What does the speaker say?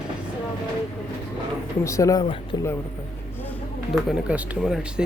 আসসালাম রহমতুল্লাহ বরকাত। দোকানে কাস্টমার আসছে।